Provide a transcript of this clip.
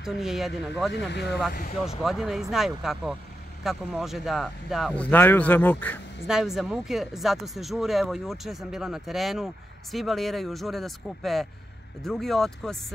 To nije jedina godina, bilo je ovakvih još godina i znaju kako može da utiče. Znaju za muke. Znaju za muke, zato se žure. Evo, juče sam bila na terenu, svi baliraju, žure da skupe drugi otkos.